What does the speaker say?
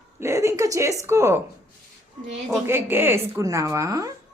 లేదు, ఇంకా చేసుకో. ఒక ఎగ్గే వేసుకున్నావా?